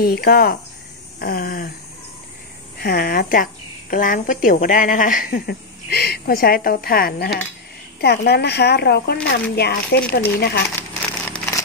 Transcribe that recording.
ก็ หาจากร้านก๋วยเตี๋ยวก็ได้นะคะ ก็ใช้เตาถ่านนะคะ จากนั้นนะคะเราก็นำยาเส้นตัวนี้นะคะ